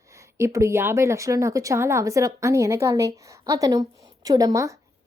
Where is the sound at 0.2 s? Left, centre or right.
Centre.